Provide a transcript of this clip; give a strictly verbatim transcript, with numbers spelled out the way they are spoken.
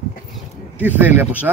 Τι θέλει από εσάς;